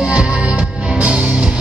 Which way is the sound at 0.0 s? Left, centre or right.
Right.